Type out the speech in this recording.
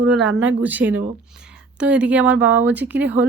পুরো রান্না গুছিয়ে নেবো। তো এদিকে আমার বাবা বলছে, কিরে হলো?